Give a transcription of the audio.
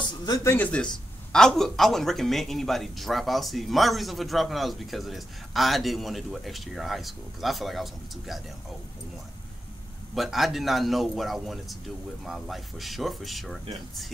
The thing is this. I wouldn't recommend anybody drop out. See, my reason for dropping out is because of this. I didn't want to do an extra year of high school because I felt like I was going to be too goddamn old, for one. But I did not know what I wanted to do with my life for sure, until.